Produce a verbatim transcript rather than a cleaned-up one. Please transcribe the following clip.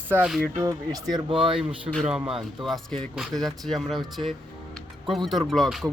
Up YouTube, it's your boy Mushfiqur Rahman. তো আজকে করতে যাচ্ছি আমরা হচ্ছে কবুতর ব্লগ।